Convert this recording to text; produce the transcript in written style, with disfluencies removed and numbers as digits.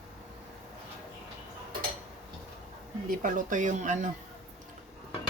Hindi pa luto yung ano.